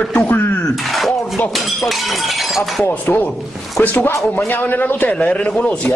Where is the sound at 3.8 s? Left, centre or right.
Left.